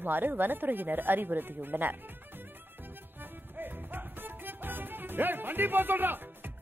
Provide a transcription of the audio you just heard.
வனத்துறையினர் அறிவுறுத்தியுள்ளனர். வண்டி போக சொல்றா.